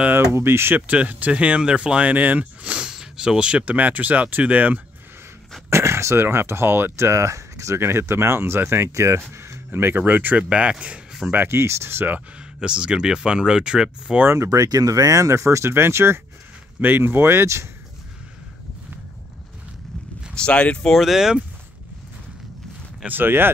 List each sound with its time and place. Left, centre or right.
0.2 s speech: right
0.7 s speech: right
5.7 s speech: right
10.5 s speech: centre
11.4 s speech: right
12.5 s speech: centre
14.2 s speech: right
14.5 s speech: right
20.3 s speech: centre
20.9 s speech: centre
23.0 s speech: right